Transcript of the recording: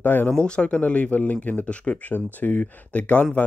And I'm also going to leave a link in the description to the Gunvan